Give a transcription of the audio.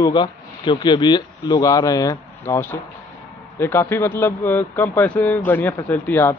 होगा क्योंकि अभी लोग आ रहे हैं गांव से। ये काफ़ी मतलब कम पैसे में बढ़िया फैसिलिटी यहाँ।